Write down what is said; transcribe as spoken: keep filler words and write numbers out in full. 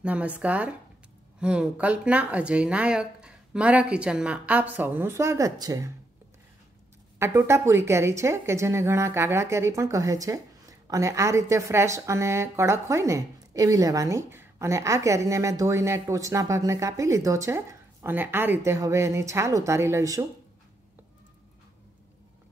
નમસ્કાર, હું કલ્પના અજય નાયક, મારા કિચનમાં આપ સૌનું સ્વાગત છે. આ ટોટાપુરી કેરી છે કે જેને ઘણા કાગડા કેરી પણ કહે છે, અને આ રીતે ફ્રેશ અને કડક હોય ને એવી લેવાની. અને આ કેરીને મેં ધોઈને ટોચના ભાગને કાપી લીધો છે અને આ રીતે હવે એની છાલ ઉતારી લઈશું.